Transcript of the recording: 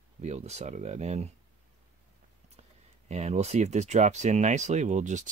We'll be able to solder that in. And we'll see if this drops in nicely. We'll just